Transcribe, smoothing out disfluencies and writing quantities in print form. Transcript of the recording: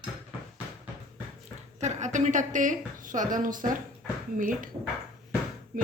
तर आता मी टाकते स्वादानुसार मीठ.